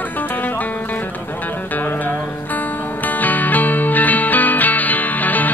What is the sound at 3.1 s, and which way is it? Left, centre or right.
Music, left.